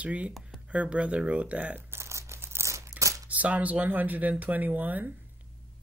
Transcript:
Her brother wrote that. Psalms 121.